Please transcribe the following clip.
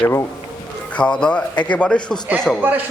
এবং খাওয়া দাওয়া একেবারে সুস্থ সবল। একবারে।